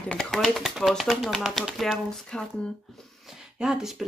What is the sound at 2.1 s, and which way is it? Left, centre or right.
Speech, centre.